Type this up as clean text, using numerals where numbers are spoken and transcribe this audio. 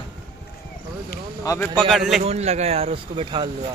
अबे पकड़ ले। रोने लगा यार, उसको बैठा लो।